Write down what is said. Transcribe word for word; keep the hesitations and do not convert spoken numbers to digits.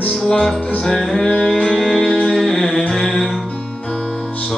This life does end.